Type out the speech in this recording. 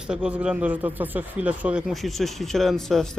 Z tego względu, że to co chwilę człowiek musi czyścić ręce. Z